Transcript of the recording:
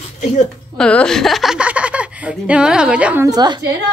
Ừ. Nhưng mà là cái chắc mình sợ.